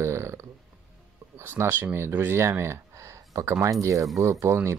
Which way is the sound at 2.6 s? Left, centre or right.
Right.